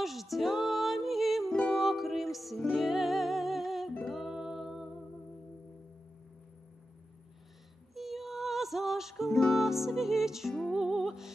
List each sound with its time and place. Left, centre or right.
0.0 s music: centre
7.9 s music: centre